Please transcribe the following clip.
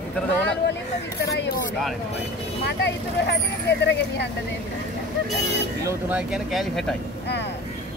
විතරද ඕන? මාළු වලින්ම විතරයි ඕනේ. ගානේ තමයි. මට ඉතුරු ටික ගෙදර ගෙනියන්න දෙන්න. කිලෝ 3යි කියන්නේ කෑලි 60යි. ආ.